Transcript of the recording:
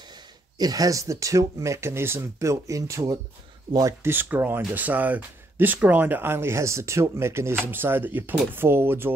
It has the tilt mechanism built into it like this grinder. So this grinder only has the tilt mechanism so that you pull it forwards or